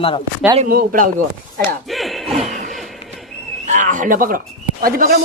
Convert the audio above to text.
મારો રેડી, હું ઉપડાવું છું. અરે આ લે પકડો, હજી પકડો.